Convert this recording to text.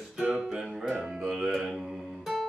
Up and rambling.